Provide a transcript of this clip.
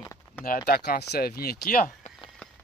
Nós tá com uma cevinha aqui, ó.